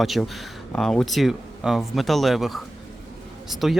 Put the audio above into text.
Бачив, оці в металевих стоять.